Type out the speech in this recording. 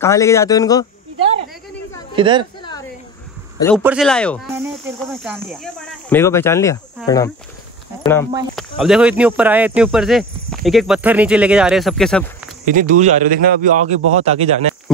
कहाँ लेके जाते हो इनको? इधर। किधर? अच्छा ऊपर से लाए हो? मैंने तेरे को पहचान लिया। मेरे को पहचान लिया? प्रणाम प्रणाम। अब देखो इतनी ऊपर आए, इतनी ऊपर से एक एक पत्थर नीचे लेके जा रहे हैं सबके सब। इतनी दूर जा रहे हो, देखना अभी आगे बहुत आगे जाना है।